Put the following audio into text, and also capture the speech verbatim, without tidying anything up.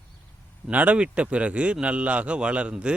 நடவிட்ட பிறகு நல்லாக வளர்ந்து.